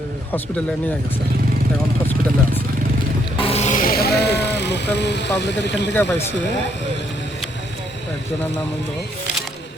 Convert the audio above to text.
হসপিটালে নিয়ে গেছে, এখন হসপিটালে আছে। এখানে লোকাল পাবলিকের এখান থেকে পাইছে। একজনের নাম হলো।